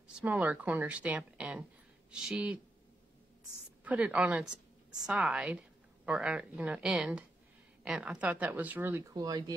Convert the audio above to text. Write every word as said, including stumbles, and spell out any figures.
smaller corner stamp, and she put it on its side, or, uh, you know, end, and I thought that was a really cool idea.